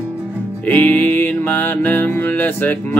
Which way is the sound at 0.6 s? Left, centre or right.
Left.